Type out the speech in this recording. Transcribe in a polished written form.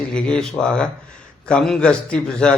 லிகே ஸ்வாகா. Come Kasti.